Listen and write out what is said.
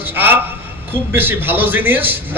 সাপ খুব বেশি ভালো জিনিস।